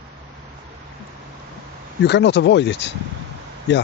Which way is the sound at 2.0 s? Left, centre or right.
Left.